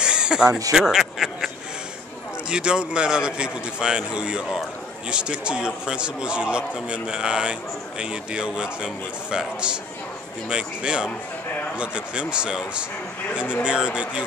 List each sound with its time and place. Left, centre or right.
0.0 s a sound: centre
0.5 s speech: right
0.7 s a man's voice: centre
2.5 s a man's voice: centre